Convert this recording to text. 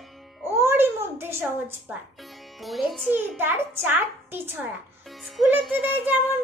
ওরই মধ্যে সহজ পাঠ। পড়েছি তার চারটি ছড়া, স্কুলেতে দেয় যেমন।